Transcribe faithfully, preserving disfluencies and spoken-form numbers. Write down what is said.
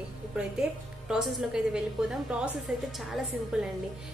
ఇప్పుడైతే ప్రాసెస్లోకి అయితే వెళ్ళిపోదాం. ప్రాసెస్ అయితే చాలా సింపుల్ అండి.